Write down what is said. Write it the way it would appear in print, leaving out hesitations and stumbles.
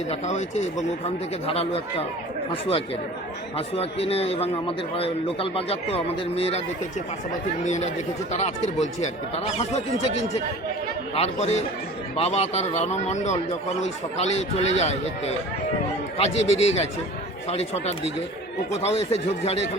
দেখা হয়েছে এবং ওখান থেকে ধারালো একটা হাঁসুয়া কেনে এবং আমাদের লোকাল বাজার তো আমাদের মেয়েরা দেখেছে, পাশাপাশি মেয়েরা দেখেছে, তারা আজকের বলছে আর কি, তারা হাঁসুয়া কিনছে। তারপরে বাবা তার রানু মণ্ডল যখন ওই সকালে চলে যায়, এতে কাজে বেরিয়ে গেছে 6:30টার দিকে, ও কোথাও এসে ঝোপঝাড়ে এখানে।